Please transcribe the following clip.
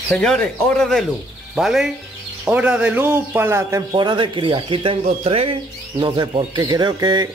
Señores, hora de luz, ¿vale? Hora de luz para la temporada de cría. Aquí tengo tres, no sé por qué, creo que